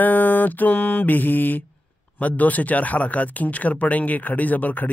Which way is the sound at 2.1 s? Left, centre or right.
Left.